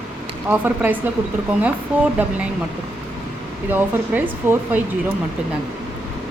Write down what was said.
Offer ப்ரைஸில் கொடுத்துருக்கோங்க. 499 மட்டும். இது ஆஃபர் ப்ரைஸ் 450 மட்டும்தாங்க.